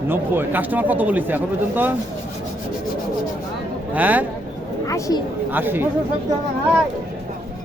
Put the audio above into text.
90। Customer কত বলিছে এখন পর্যন্ত? হ্যাঁ, 80। 80।